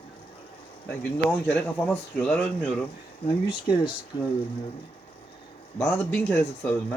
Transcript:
Ben günde 10 kere kafama sıkıyorlar, ölmüyorum. Ben 100 kere sıkıla ölmüyorum. Bana da 1000 kere sıksa ölmem.